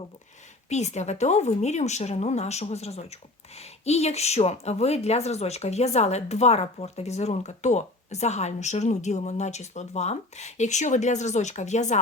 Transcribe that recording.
Після ВТО вимірюємо ширину нашого зразочку. І якщо ви для зразочка в'язали два рапорта візерунка, то загальну ширину ділимо на число 2. Якщо ви для зразочка в'язали